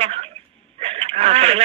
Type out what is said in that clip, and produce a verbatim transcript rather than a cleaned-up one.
Ah,